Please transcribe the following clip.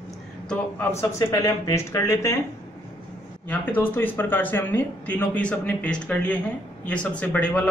तो अब सबसे पहले हम पेस्ट कर लेते हैं। यहाँ पे दोस्तों इस प्रकार से हमने तीनों पीस अपने पेस्ट कर लिए हैं। ये सबसे बड़े वाला।